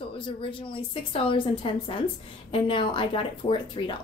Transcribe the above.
So it was originally $6.10, and now I got it for $3.